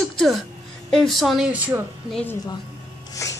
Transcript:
Çıktı. Efsane yaşıyor. Neydi lan?